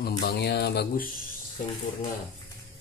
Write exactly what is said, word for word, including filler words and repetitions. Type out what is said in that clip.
Ngembangnya bagus, sempurna.